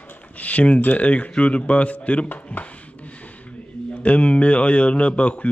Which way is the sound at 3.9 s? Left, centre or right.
Left.